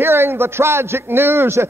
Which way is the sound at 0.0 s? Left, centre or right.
Right.